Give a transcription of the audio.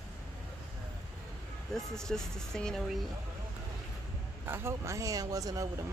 This is just the scenery. I hope my hand wasn't over the